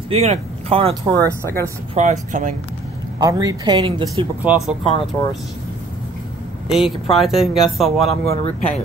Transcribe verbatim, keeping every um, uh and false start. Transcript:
Speaking of Carnotaurus, I got a surprise coming. I'm repainting the Super Colossal Carnotaurus. And you can probably take a guess on what I'm going to repaint.